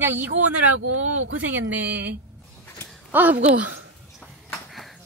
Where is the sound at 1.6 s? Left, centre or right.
Right.